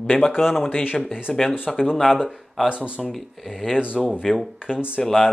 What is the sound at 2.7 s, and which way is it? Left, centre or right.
Speech, right.